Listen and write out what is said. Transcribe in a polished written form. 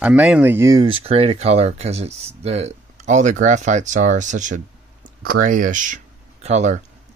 I mainly use Cretacolor because all the graphites are such a grayish color.